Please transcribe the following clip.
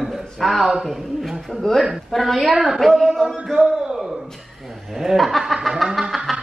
Ah, ok. That's so good. Pero no llegaron los pellizcos. The heck?